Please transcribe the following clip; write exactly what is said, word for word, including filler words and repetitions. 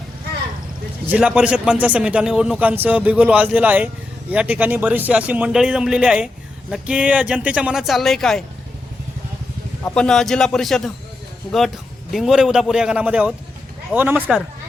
जिल्हा परिषद पंचायत समिती निवडणुकांचं बिगुल वाजलेलं आहे. या ठिकाणी बरीचशी अशी मंडळी जमलेली आहे. नक्की जनतेच्या मनात चाललंय काय? आपण अ, जिल्हा परिषद गट डिंगोरे उदापूर या गणामध्ये आहोत. हो, नमस्कार.